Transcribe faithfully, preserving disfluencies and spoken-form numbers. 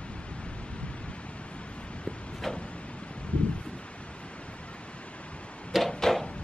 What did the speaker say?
(no speech)